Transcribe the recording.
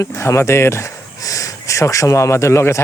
আমাদের সবসময় আমাদের লগে।